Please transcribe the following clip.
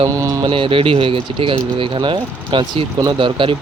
মানে রেডি হয়ে গেছে, ঠিক আছে। তো এখানে কাঁচির কোনো দরকারই।